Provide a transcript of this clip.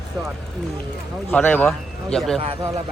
จอดนี่ เขาได้บ่ เหยียบเลย ปลาท่อระบ